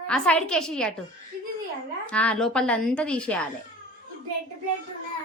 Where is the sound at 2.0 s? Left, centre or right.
Centre.